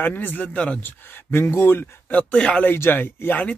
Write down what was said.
يعني نزل الدرج. بنقول تطيح علي جاي يعني.